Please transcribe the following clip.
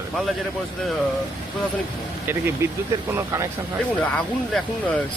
মালদা জেলা পরিষদের প্রশাসনিক ভবন। এটা কি বিদ্যুতের কোনো কানেকশন হয়? দেখুন, আগুন এখন।